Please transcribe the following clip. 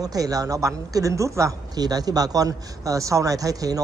Có thể là nó bắn cái đinh rút vào thì đấy, thì bà con sau này thay thế nó.